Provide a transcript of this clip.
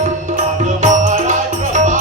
आज महाराष्ट्र.